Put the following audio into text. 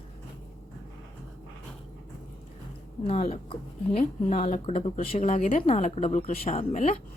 ನಾಲ್ಕು. ಇಲ್ಲಿ ನಾಲ್ಕು ಡಬಲ್ ಕ್ರೋಶಗಳಾಗಿದೆ. ನಾಲ್ಕು ಡಬಲ್ ಕ್ರೋಶ ಆದಮೇಲೆ.